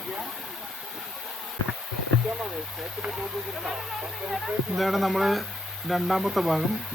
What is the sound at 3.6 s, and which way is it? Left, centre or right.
Speech, centre.